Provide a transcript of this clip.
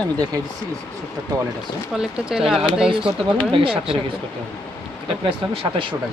আমি দেখাই দিচ্ছি, ছোট্ট একটা ওয়ালেট আছে। ওয়ালেটটা চাইলে আলাদা ইউজ করতে পারবেন, ব্যাগের সাথে রেখে ইউজ করতে পারবেন। এটা প্রাইস পাবে 2700 টাকা।